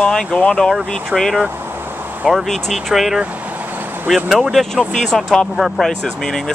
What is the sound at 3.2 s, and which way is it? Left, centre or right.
Vehicle, right.